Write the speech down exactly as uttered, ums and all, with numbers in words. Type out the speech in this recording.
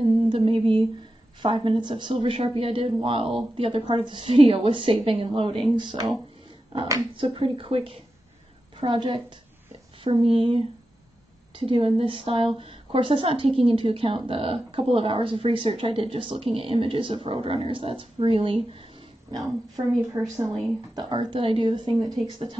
And the maybe five minutes of silver Sharpie I did while the other part of this video was saving and loading. So um, it's a pretty quick project for me to do in this style. Of course, that's not taking into account the couple of hours of research I did just looking at images of Roadrunners. That's really, um, for me personally, the art that I do, the thing that takes the time.